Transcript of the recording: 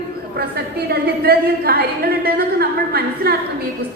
പ്രസക്തിയുണ്ട്, അതിന് ഇത്രയധികം കാര്യങ്ങളുണ്ട് എന്നൊക്കെ നമ്മൾ മനസ്സിലാക്കും ഈ പുസ്തകം.